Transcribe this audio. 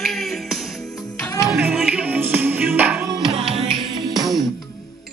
I know yours and you know mine.